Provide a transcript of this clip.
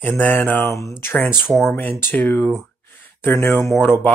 and then transform into their new immortal body.